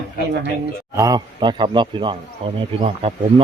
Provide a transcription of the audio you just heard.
ให้มาให้ เอานะครับเนาะพี่น้องพ่อแม่พี่น้องครับผม